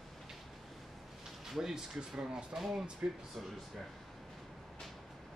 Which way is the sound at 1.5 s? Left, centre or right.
Centre.